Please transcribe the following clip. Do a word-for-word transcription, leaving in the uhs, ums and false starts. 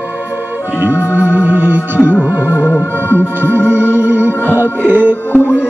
息を吹きかけ。